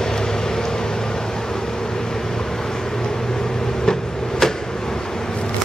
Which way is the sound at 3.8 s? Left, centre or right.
Centre.